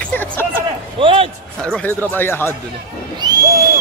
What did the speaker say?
هيروح يضرب اي حد ده.